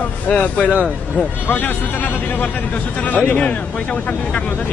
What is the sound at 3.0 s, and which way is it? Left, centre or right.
Speech, left.